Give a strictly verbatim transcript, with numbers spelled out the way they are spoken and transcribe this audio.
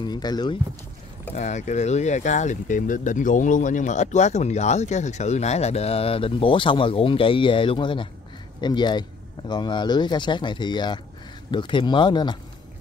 Những tay lưới à, cái lưới cá liềm kìm định ruộng luôn rồi, nhưng mà ít quá cái mình gỡ chứ thực sự nãy là định bổ xong mà ruộng chạy về luôn đó cái nè, đem về. Còn lưới cá sát này thì được thêm mớ nữa nè.